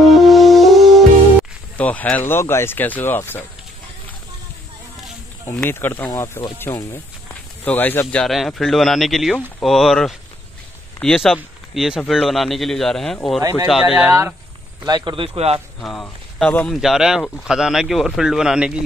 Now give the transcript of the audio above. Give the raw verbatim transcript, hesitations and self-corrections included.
तो hello guys, कैसे हो आप सब? उम्मीद करता हूँ आप सब अच्छे होंगे। तो गाइस अब जा रहे हैं फील्ड बनाने के लिए और ये सब ये सब फील्ड बनाने के लिए जा रहे हैं और कुछ आगे जा रहे हैं। लाइक कर दो इसको यार। हाँ, अब हम जा रहे हैं खजाना की ओर फील्ड बनाने के।